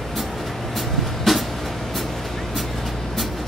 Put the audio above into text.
(no speech)